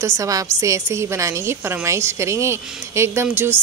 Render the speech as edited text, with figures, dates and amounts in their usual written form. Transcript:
तो सब आपसे ऐसे ही बनाने की फरमाइश करेंगे। एकदम जूस।